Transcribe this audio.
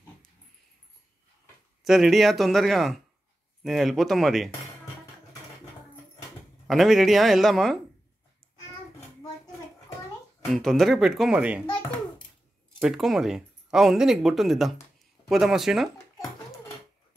సరే రెడీయా? తొందరగా నేను వెళ్ళిపోతాం మరి. అన్నవి రెడీయా? వెళ్దామా? తొందరగా పెట్టుకో మరి, పెట్టుకో మరి. ఉంది నీకు బొట్టు ఉంది, దా పోదామా శ్రీనా?